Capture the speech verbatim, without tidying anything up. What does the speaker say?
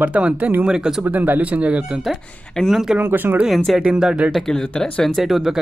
ಬರ್ತಾವಂತೆ numericals, but then value change ಆಗಿರುತ್ತಂತೆ. And ಇನ್ನೊಂದು ಕೆಲವೊಂದು ಕ್ವಶನ್ಗಳು N C R ಟಿಯಿಂದ ಡೈರೆಕ್ಟಾಗಿ ಕೇಳಿರ್ತಾರೆ. So N C R T ಓದಬೇಕಾ.